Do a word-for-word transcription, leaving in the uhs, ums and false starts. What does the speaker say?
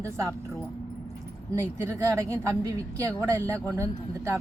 சாப்பிட்ருவோம். இன்னைக்கு திருக்கடைக்கும் தம்பி விற்க கூட இல்லை, கொண்டு வந்து தந்துட்டா.